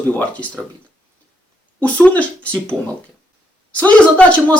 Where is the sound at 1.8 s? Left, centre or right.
Centre.